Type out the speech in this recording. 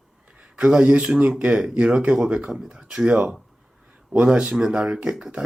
그가 예수님께 이렇게 고백합니다. 주여, 원하시면 나를 깨끗하게